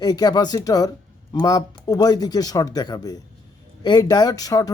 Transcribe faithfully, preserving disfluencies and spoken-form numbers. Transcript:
এই ক্যাপাসিটর মাপ উভয় দিকে শর্ট দেখাবে। এই ডায়োড শর্ট।